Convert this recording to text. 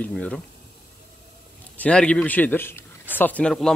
Bilmiyorum. Tiner gibi bir şeydir. Saf tiner kullan.